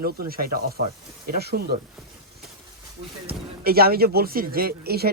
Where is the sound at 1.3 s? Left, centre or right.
Right.